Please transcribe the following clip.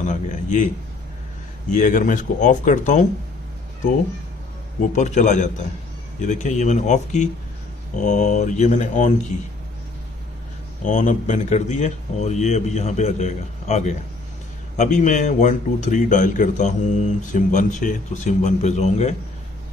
आ गया। ये अगर मैं इसको ऑफ करता हूँ तो वो ऊपर चला जाता है। ये देखें, ये मैंने ऑफ की और ये मैंने ऑन की, ऑन अब मैंने कर दी है और ये अभी यहाँ पे आ जाएगा, आ गया। अभी मैं 1 2 3 डायल करता हूँ सिम 1 से, तो सिम 1 पे जाऊँगा।